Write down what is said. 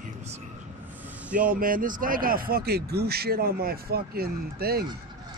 Usage. Yo, man, this guy got fucking goose shit on my fucking thing.